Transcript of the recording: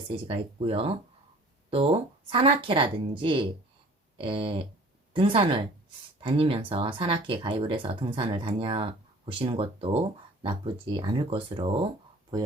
메시지가 있고요. 또 산악회라든지 등산을 다니면서 산악회 가입을 해서 등산을 다녀보시는 것도 나쁘지 않을 것으로.